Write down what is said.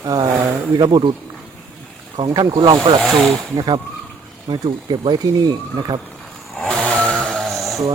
วีรบุรุษ ของท่านขุนรองปลัดชูนะครับ มาจุเก็บไว้ที่นี่นะครับ